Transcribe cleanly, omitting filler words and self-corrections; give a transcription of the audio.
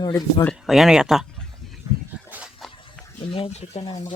ನೋಡಿದ್ ನೋಡ್ರಿ, ಏನು ಯಾತ ಇನ್ನೇನು ಸಿಕ್ಕನ ನಿಮ್ಗೆ.